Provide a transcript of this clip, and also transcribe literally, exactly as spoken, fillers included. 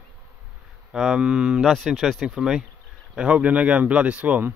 Um, that's interesting for me. I hope they're not going bloody swarm.